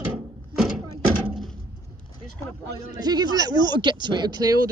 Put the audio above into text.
If you let water get to it, it'll clear all the.